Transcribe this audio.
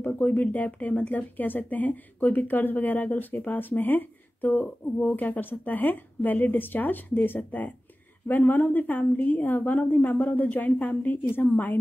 ऊपर कोई भी डेप्ट है, मतलब कह सकते हैं कोई भी कर्ज वगैरह अगर उसके पास में है, तो वो क्या कर सकता है, वैलिड डिस्चार्ज दे सकता है। When one of the member of the joint family is a minor।